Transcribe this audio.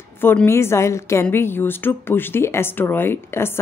For missile can be used to push the asteroid aside.